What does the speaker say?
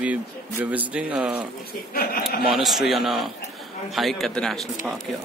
We're visiting a monastery on a hike at the national park here.